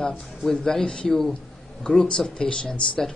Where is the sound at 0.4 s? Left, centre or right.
Centre.